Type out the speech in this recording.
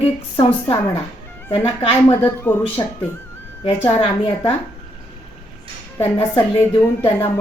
संस्था म्हणा, त्यांना काय मदत करू शकते याच्यावर आम्ही आता त्यांना सल्ले देऊन त्यांना.